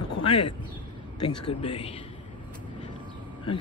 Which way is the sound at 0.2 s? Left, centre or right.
Centre.